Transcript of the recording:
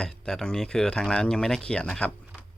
แต่ตรงนี้คือทางร้านยังไม่ได้เขียนนะครับ